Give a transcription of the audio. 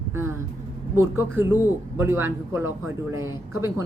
บุตรก็คือลูกบริวารคือคนเราคอยดูแลเขาเป็นคน